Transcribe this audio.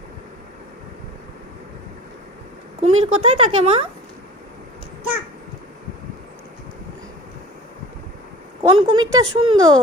কুমির কোথায় থাকে মা? কোন কুমিরটা সুন্দর?